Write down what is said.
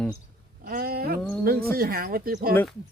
145 ว่าติพ่อ หนึ่ง